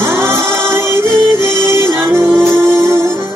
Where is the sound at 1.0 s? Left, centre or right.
Left.